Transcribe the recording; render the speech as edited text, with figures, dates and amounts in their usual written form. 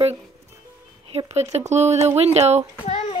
Here, put the glue in the window. Mommy.